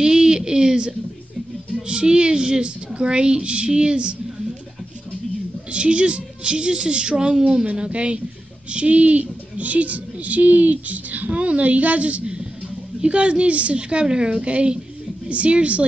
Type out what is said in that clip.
She is just great. She's just a strong woman, okay? She I don't know, you guys need to subscribe to her, okay? Seriously.